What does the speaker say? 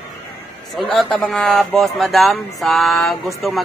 Sold out ta mga boss, madam, sa gusto mag